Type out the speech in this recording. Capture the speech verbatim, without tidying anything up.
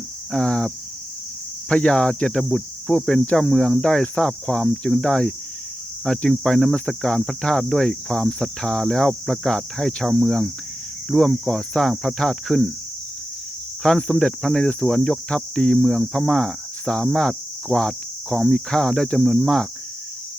อ่า พญาเจตบุตรผู้เป็นเจ้าเมืองได้ทราบความจึงได้ อ่าจึงไปนมัสการพระธาตุด้วยความศรัทธาแล้วประกาศให้ชาวเมือง ร่วมก่อสร้างพระธาตุขึ้น ครั้นสมเด็จพระนเรศวรยกทัพตีเมืองพม่าสามารถกวาดของมีค่าได้จำนวนมาก